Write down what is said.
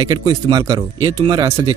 को इस्तेमाल करो, ये तुम्हारा रास्ता।